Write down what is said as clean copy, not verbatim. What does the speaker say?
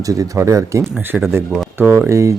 যদি ধরে আর কি, সেটা দেখবো। তো এই।